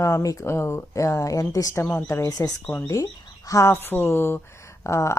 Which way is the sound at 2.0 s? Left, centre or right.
Left.